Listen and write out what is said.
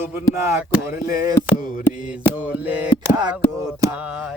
না করলে চুরি জোলেখা কোথায়?